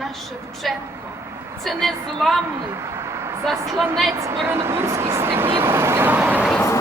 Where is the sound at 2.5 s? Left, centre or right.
Right.